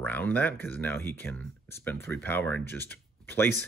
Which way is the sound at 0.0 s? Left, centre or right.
Centre.